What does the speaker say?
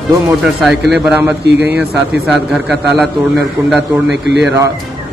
2 मोटरसाइकिलें बरामद की गई हैं। साथ ही साथ घर का ताला तोड़ने और कुंडा तोड़ने के लिए।